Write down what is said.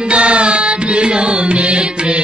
दिलों में।